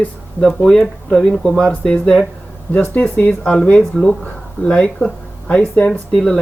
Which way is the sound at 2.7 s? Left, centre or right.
Left.